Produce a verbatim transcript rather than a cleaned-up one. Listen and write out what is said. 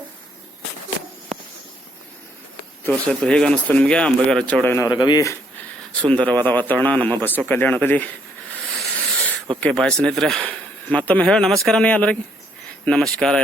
ತೋರ್ಸಾಯ್ತು. ಹೇಗೆ ಅನಿಸ್ತು ನಿಮಗೆ ಅಂಬಿಗರ ಚೌಡಯ್ಯನವರ ಗವಿ? ಸುಂದರವಾದ ವಾತಾವರಣ ನಮ್ಮ ಬಸವ ಕಲ್ಯಾಣದಲ್ಲಿ. ಓಕೆ, ಬಾಯ್ ಸ್ನೇಹಿತರೆ. ಮತ್ತೊಮ್ಮೆ ಹೇಳಿ ನಮಸ್ಕಾರನೇ ಎಲ್ಲರಿಗೆ, ನಮಸ್ಕಾರ.